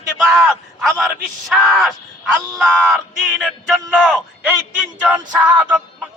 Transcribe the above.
বাদ। আমার বিশ্বাস আল্লাহর দ্বীনের জন্য এই তিনজন শাহাদত।